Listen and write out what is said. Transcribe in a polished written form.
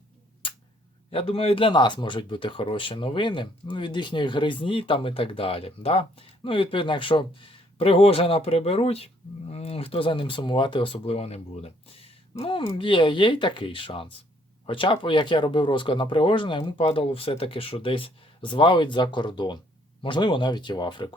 Я думаю, і для нас можуть бути хороші новини, ну, від їхньої гризні там і так далі. Да? Ну, відповідно, якщо Пригожина приберуть, хто за ним сумувати особливо не буде. Ну, є й такий шанс. Хоча б, як я робив розклад на Пригожина, йому падало все-таки, що десь звалить за кордон. Можливо, навіть і в Африку.